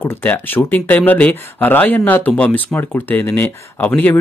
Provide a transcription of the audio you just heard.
ಕೊಡುತ್ತೆ. ಶೂಟಿಂಗ್ ಟೈಮ್ನಲ್ಲಿ ರಾಯನ್ನ ತುಂಬಾ ಮಿಸ್ ಮಾಡಿಕೊಳ್ತಾ ಇದ್ದೀನಿ. ಅವನಿಗೆ.